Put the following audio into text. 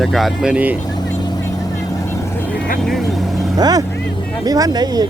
ยากาศเมื่อนี้ ฮะ มีพันธุ์ไหนอีก?